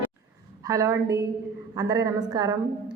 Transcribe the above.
Hello అండి, అందరికీ నమస్కారం.